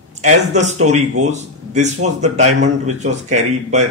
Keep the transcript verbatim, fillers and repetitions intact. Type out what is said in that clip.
As the story goes, this was the diamond which was carried by